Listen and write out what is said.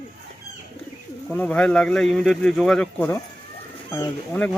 কোনো ভাই লাগলে ইমিডিয়েটলি যোগাযোগ করো। আর অনেক।